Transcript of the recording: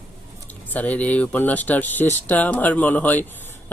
স্যারের এই উপন্যাসটার শেষটা আমার মনে হয়।